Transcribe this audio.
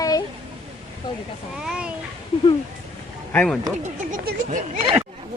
हाय म्हणतो.